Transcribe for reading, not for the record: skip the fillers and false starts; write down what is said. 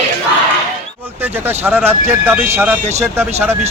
বলতে যেটা সারা রাজ্যের দাবি, সারা দেশের দাবি, সারা।